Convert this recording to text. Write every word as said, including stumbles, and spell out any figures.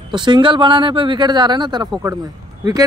तो सिंगल बनाने पे विकेट जा रहा है ना तेरा फोकट में विकेट।